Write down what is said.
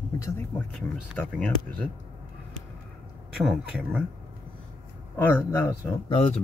Which I think my camera's stuffing up, is it? Come on, camera. Oh, no, it's not. No, there's a